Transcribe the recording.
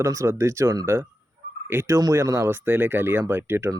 ശ്രദ്ധിച്ചുകൊണ്ട് ഏറ്റവും ഉയർന്ന അവസ്ഥയിലേക്ക് അലിയാൻ പറ്റിയിട്ടുണ്ട്.